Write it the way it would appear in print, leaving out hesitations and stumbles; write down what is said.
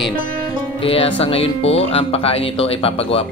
Kaya sa ngayon po, ang pakain nito ay papagawa.